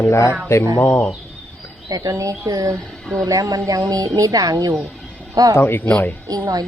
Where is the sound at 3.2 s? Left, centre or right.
Right.